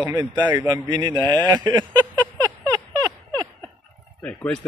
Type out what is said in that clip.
Addormentare i bambini in aereo. Questa.